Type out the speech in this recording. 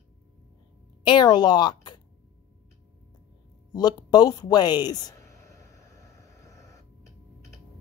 Airlock. Look both ways.